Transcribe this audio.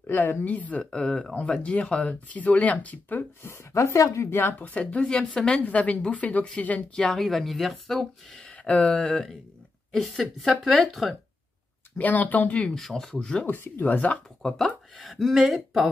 La mise, on va dire, s'isoler un petit peu, va faire du bien. Pour cette deuxième semaine, vous avez une bouffée d'oxygène qui arrive, amis Verseau. Et ça peut être, bien entendu, une chance au jeu aussi, de hasard, pourquoi pas, mais pas.